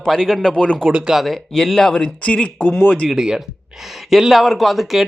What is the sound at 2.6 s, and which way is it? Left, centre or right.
Speech, left.